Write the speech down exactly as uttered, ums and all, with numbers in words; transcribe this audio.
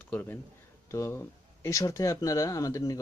করবেন। তো এই শর্তে আপনারা আমাদের নিকট।